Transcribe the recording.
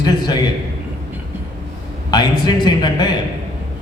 Incidents జరిగాయి. ఆ incidents ఏంటంటే,